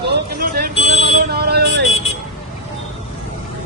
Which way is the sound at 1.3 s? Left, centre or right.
Right.